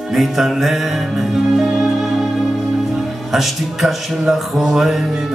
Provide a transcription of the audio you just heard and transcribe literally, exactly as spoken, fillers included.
מתעלמת, השתיקה שלך רועדת.